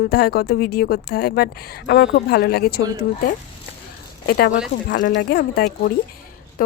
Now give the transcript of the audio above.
তুলতে হয়, কত ভিডিও করতে হয়, বাট আমার খুব ভালো লাগে ছবি তুলতে, এটা আমার খুব ভালো লাগে, আমি তাই করি। তো।